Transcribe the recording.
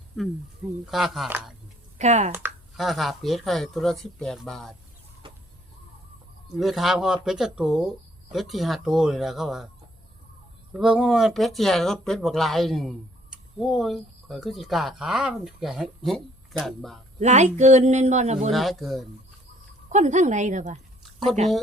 อืม ค่าขา ค่ะ ค่าขาเป็ดค่าตัวละ18 บาทเลยถามเขาว่าเป็ดจะตัวเป็ดที่ห้าตัวเลยนะเขาว่าเบิ่งว่าเป็ดที่ห้าก็เป็ดบักหลายหนึ่งโอ้ยข่อยคือสิกล้าขามันแก่การบาป หลายเกินแม่นบ่นะบน หลายเกิน คนทางใดล่ะบ่ะ คนนี้